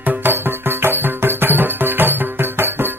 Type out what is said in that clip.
(no speech)